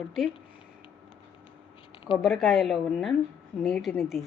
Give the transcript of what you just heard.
కొట్టి కొబ్బరికాయలో ఉన్న నీటిని తీసి.